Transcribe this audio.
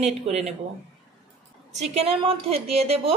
করে নেব। চিকেনের মধ্যে দিয়ে দেব।